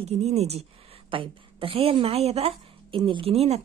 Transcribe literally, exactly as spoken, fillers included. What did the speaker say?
الجنينة دي. طيب تخيل معايا بقى ان الجنينة.